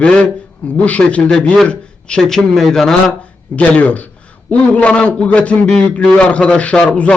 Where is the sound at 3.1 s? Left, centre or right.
Left.